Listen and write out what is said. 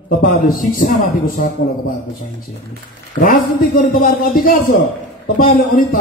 तपाईहरुले शिक्षामाथिको साथ मलाई तपाईहरुको चाहिन्छ। हेर्नुहोस्, राजनीति गर्ने तपाईहरुको अधिकार छ। तपाईहरुले अनित।